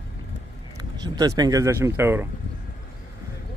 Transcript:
150 eurų.